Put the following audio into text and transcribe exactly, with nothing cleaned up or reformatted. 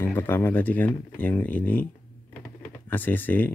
Yang pertama tadi kan yang ini A C C.